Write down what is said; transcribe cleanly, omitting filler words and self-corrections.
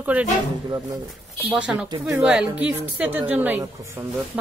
করে বসানো, খুবই রয়্যাল গিফট সেটের জন্যই খুব সুন্দর।